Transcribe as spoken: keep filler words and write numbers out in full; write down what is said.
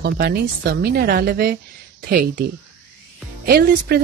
Kompanisë së Mineraleve Teide. Ellis.